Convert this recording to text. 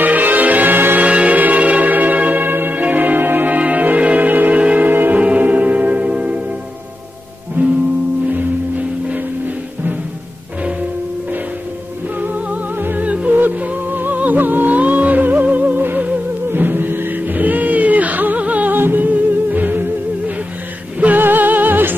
Ay bu dağların reyhanı.